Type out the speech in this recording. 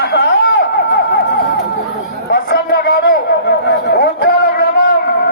బసన్న గారు, ఉద్యాల గ్రామం.